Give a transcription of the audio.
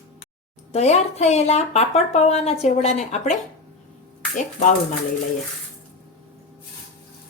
તૈયાર થયેલા પાપડ પૌવાના ચેવડાને આપણે એક બાઉલમાં લઈ લઈએ.